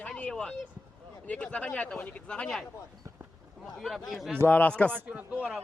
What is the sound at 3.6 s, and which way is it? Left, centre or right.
Speech, centre.